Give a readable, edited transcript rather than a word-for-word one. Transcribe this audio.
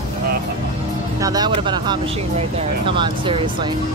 Now that would have been a hot machine right there. Yeah. Come on, seriously.